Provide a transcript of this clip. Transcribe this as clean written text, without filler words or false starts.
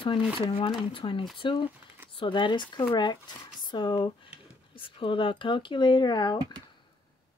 20, 21, and 22. So that is correct. So let's pull the calculator out.